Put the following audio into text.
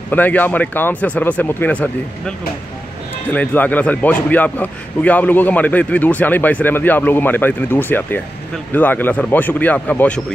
बताएं कि आप हमारे काम से, सर्विस से मुतमईन है सर जी? बिल्कुल। चलें, जज़ाकल्लाह सर, बहुत शुक्रिया आपका, क्योंकि आप लोगों का हमारे पास इतनी दूर से आना ही बाइस रहमत है, आप लोग हमारे पास इतनी दूर से आते हैं। जज़ाकल्लाह सर, बहुत शुक्रिया आपका, बहुत शुक्रिया।